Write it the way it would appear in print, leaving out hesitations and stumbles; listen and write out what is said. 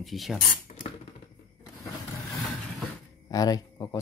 Chí xem. À đây, có.